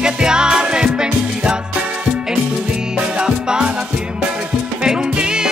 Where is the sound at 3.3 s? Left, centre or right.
Right.